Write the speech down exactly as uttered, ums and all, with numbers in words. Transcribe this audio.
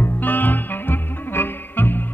(no speech)